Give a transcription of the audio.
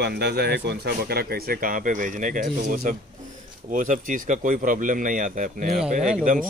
अंदाजा है कौन सा बकरा कैसे कहाँ पे भेजने का है, तो वो सब चीज़ का कोई प्रॉब्लम नहीं आता है अपने यहाँ पे। एकदम।